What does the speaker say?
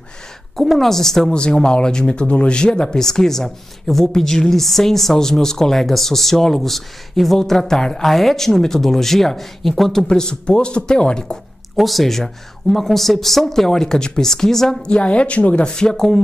Como nós estamos em uma aula de metodologia da pesquisa, eu vou pedir licença aos meus colegas sociólogos e vou tratar a etnometodologia enquanto um pressuposto teórico, ou seja, uma concepção teórica de pesquisa e a etnografia como